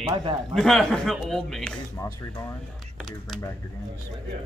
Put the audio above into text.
My bad. My bad. Old me. I use Monastery Barn to bring back Dragoons.